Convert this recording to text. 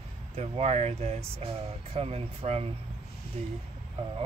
The wire that's coming from the